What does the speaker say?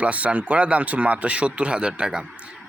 Plus run করা, দাম মাত্র 70,000 টাকা।